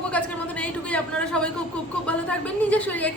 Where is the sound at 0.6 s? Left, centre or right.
Centre.